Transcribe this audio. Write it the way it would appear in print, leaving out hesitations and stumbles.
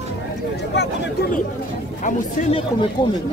Chukua 10 10. 50 10 10.